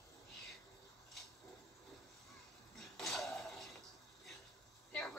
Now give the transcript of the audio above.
They're